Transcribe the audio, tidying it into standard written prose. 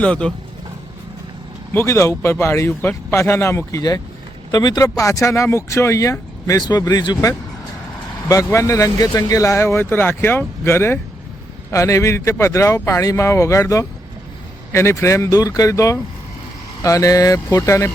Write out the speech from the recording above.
લો તો મૂકી દો ઉપર પાળી ઉપર, પાછા ના મૂકી જાય. તો મિત્રો, પાછા ના મૂકશો અહીંયા મેશ્વો બ્રિજ ઉપર. ભગવાનને રંગે ચંગે લાયા હોય તો રાખ્યો ઘરે અને એવી રીતે પધરાવો, પાણીમાં વગાડ દો, એની ફ્રેમ દૂર કરી દો અને ફોટાને.